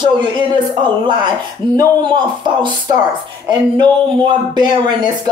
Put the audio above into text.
Show you it is a lie. No more false starts and no more barrenness.